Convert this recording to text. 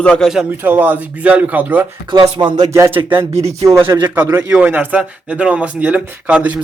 Arkadaşlar mütevazi güzel bir kadro. Klasmanda gerçekten 1-2'ye ulaşabilecek kadro. İyi oynarsa neden olmasın diyelim. Kardeşimiz.